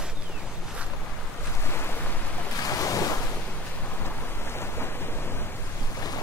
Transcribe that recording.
(no speech)